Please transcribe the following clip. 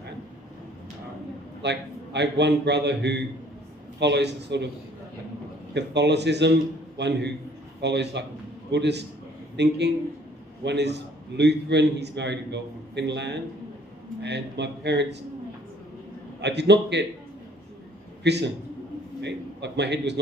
Right? Like, I have one brother who follows a sort of Catholicism, one who follows like Buddhist thinking, one is Lutheran, he's married a girl from Finland, and my parents, I did not get christened, okay? Like my head was